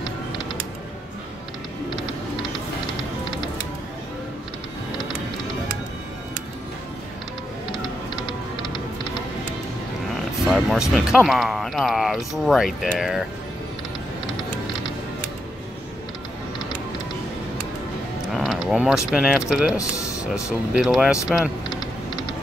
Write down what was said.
All right, 5 more spins. Come on. Ah, I was right there. All right, one more spin after this. This will be the last spin.